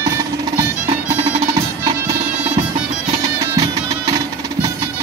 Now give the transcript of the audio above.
(no speech)